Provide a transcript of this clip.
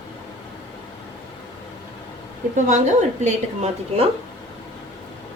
இப்போ வாங்க ஒரு பிளேட்டுக்கு மாற்றிக்கலாம்.